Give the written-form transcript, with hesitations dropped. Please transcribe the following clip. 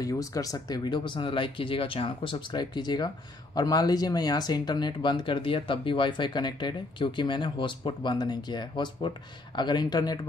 Use कर सकते हैं। वीडियो पसंद है लाइक कीजिएगा, चैनल को सब्सक्राइब कीजिएगा। और मान लीजिए मैं यहाँ से इंटरनेट बंद कर दिया तब भी वाईफाई कनेक्टेड है, क्योंकि मैंने हॉटस्पॉट बंद नहीं किया है। हॉटस्पॉट अगर इंटरनेट।